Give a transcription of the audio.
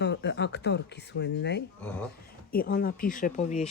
Aktorki słynnej. Aha. I ona pisze powieści.